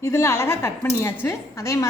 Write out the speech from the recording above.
இதில் அழகாக கட் பண்ணியாச்சு. அதே மாதிரி.